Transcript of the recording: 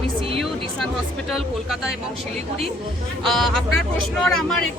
আমি CEO Desun hospital Kolkata এবং শিলিগুড়ি। আপনার প্রশ্নর আমার।